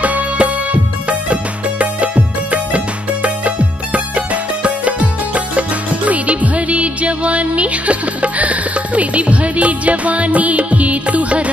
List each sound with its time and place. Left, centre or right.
0.0 s music: right